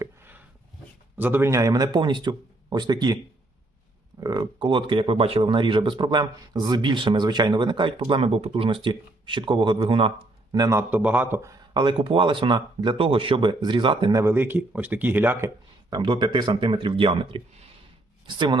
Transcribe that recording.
Задовольняє мене повністю. Ось такі колодки, як ви бачили, вона ріже без проблем. З більшими, звичайно, виникають проблеми, бо потужності щіткового двигуна не надто багато. Але купувалась вона для того, щоб зрізати невеликі ось такі гіляки, там до 5 см в діаметрі. З цим вона